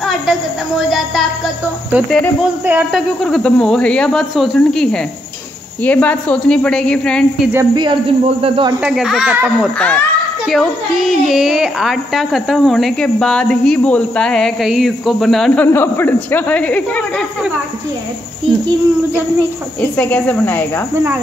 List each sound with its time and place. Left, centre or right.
0.0 s a sound: centre
1.9 s a child's voice: centre
7.5 s speech: centre
8.8 s a child's voice: centre
19.8 s a woman's voice: centre